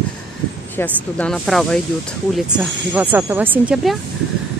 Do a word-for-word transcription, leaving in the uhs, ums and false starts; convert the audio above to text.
Сейчас туда направо идет улица двадцатого сентября.